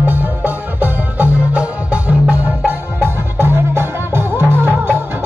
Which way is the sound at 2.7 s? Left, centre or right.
Right.